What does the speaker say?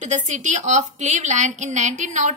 To the city of Cleveland in 19.